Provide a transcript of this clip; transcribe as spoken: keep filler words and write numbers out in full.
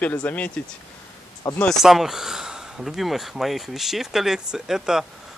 Успели заметить, одно из самых любимых моих вещей в коллекции — это